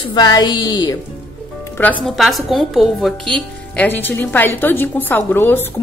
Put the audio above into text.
Vai... O próximo passo com o polvo aqui é a gente limpar ele todinho com sal grosso, com